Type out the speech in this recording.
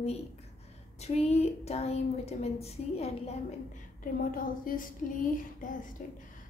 Week. 3 time vitamin C and lemon. Dermatologically tested.